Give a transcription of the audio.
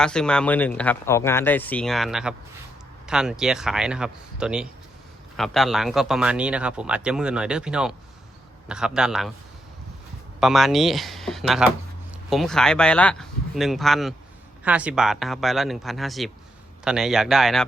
ซื้อมามือหนึ่งนะครับ ออกงานได้4งานนะครับ ท่านเกียร์ขายนะครับ ตัวนี้ ครับด้านหลังก็ประมาณนี้นะครับ ผมอาจจะมืดหน่อยเด้อพี่น้อง นะครับ ด้านหลัง ประมาณนี้นะครับ ผมขายใบละ 1,050 บาทนะครับ ใบละ 1,050ท่านไหนอยากได้นะครับ